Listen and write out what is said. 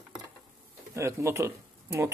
Evet, motor.